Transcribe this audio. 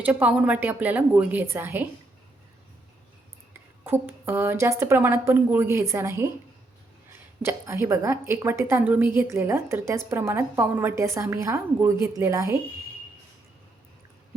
त्याच्या पाऊण वाटी आपल्याला गूळ घ्यायचा आहे. खूप जास्त प्रमाणात पण गूळ घ्यायचा नाही. हे बघा, एक वाटी तांदूळ मी घेतलेलं, तर त्याच प्रमाणात पाऊण वाटी असा मी हा गूळ घेतलेला आहे.